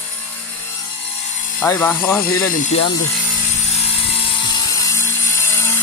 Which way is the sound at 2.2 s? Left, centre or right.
Left.